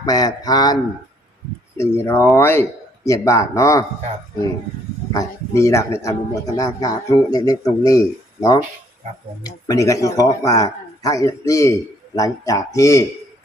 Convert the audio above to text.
8,407 บาทเนาะ ครับ ไปนี่แหละเป็นอนุโมทนาสาธุเล็กๆตรงนี้เนาะ ครับผม วันนี้ก็อีกขอฝากทาง FC หลังจากที่